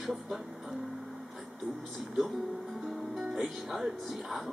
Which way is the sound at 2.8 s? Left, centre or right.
Centre.